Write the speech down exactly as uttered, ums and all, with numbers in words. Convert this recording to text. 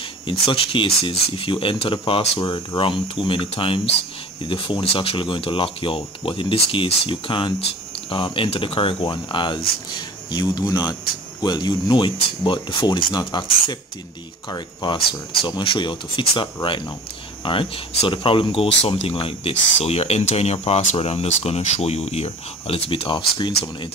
In such cases, if you enter the password wrong too many times, the phone is actually going to lock you out. But in this case, you can't um, enter the correct one as you do not, well, you know it, but the phone is not accepting the correct password. So I'm gonna show you how to fix that right now. All right, so the problem goes something like this. So you're entering your password. I'm just gonna show you here a little bit off screen. So I'm gonna enter